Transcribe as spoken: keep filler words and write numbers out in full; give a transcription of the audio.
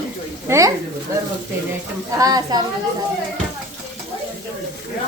હે? દર વખતે. હા, સારું સારું.